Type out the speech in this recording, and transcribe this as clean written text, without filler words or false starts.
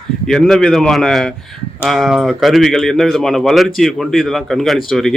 என்ன விதமான கருவிகள், என்ன விதமான வளர்ச்சியை கொண்டு இதெல்லாம் கண்காணிச்சுட்டு வரீங்க?